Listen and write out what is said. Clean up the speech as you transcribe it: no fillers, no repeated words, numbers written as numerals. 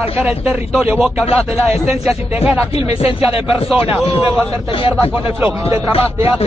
Marcar el territorio, vos que hablas de la esencia, si te gana Gil, mi esencia de persona. Vengo a hacerte mierda con el flow, te trabaste hace.